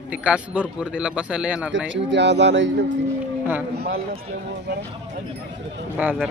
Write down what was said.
ते कास भरपूर, तिला बसायला येणार नाही. कच्ची होती, आज आणायची नव्हती. माल नसल्यामुळे जरा. बाजार.